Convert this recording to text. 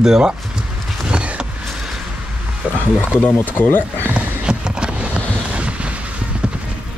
Dela. Lahko damo takole.